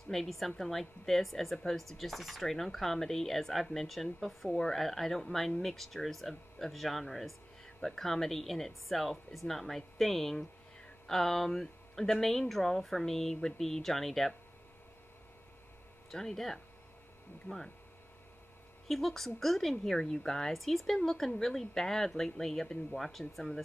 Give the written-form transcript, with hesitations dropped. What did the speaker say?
Maybe something like this as opposed to just a straight on comedy, as I've mentioned before. I don't mind mixtures of genres, but comedy in itself is not my thing. The main draw for me would be Johnny Depp. Johnny Depp. Come on. He looks good in here, you guys. He's been looking really bad lately. I've been watching some of the